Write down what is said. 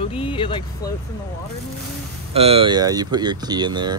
It like floats in the water maybe? Oh yeah, you put your key in there.